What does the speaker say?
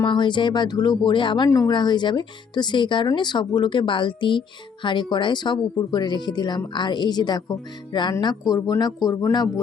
হয়ে যায় বা ধুলো পড়ে আবার নোংরা হয়ে যাবে, তো সেই কারণে সবগুলোকে বালতি, হাঁড়ি কড়াই সব উপর করে রেখে দিলাম। আর এই যে দেখো, রান্না করব না করব না।